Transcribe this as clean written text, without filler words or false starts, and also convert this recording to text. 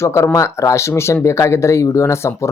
ವಿಶ್ವಕರ್ಮ ರಾಶಿ ಮಿಷನ್ ಬೇಕಾಗಿದ್ದರೆ ಈ ವಿಡಿಯೋನ ಸಂಪೂರ್ಣ.